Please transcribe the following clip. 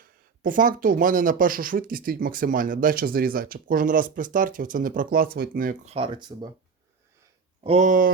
По факту, в мене на першу швидкість стоїть максимальна, далі зарізати, щоб кожен раз при старті оце не проклацувати, не харить себе. О,